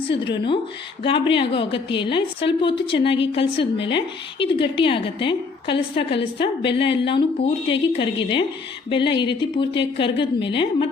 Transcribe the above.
ಕಲಸಿದ್ರೂ ಗಾಬರಿ ಆಗೋ ಅಗತ್ಯ ಇಲ್ಲ. ಸ್ವಲ್ಪ ಹೊತ್ತು ಚೆನ್ನಾಗಿ ಕಲಸಿದ್ಮೇಲೆ ಇದು ಗಟ್ಟಿ ಆಗುತ್ತೆ. ಕಲಿಸ್ತಾ ಕಲಿಸ್ತಾ ಬೆಲ್ಲ ಎಲ್ಲವೂ ಪೂರ್ತಿಯಾಗಿ ಕರಗಿದೆ. ಬೆಲ್ಲ ಈ ರೀತಿ ಪೂರ್ತಿಯಾಗಿ ಕರಗದ ಮೇಲೆ.